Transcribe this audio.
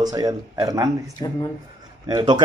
Ahí a Hernán, dijiste. Hernán. Toca.